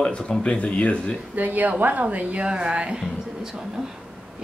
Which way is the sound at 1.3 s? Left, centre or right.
Right.